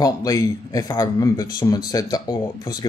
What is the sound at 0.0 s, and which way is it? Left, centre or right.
Speech, centre.